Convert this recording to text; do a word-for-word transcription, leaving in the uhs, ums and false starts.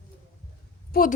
По